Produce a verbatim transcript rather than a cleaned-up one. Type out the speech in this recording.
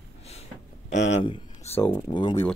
Um, so when we were